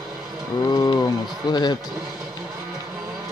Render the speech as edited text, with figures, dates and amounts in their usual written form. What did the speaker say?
Ooh, almost flipped.